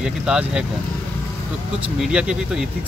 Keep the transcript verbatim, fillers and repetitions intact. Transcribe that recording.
कि ताज है कौन। तो कुछ मीडिया के भी तो एथिक्स।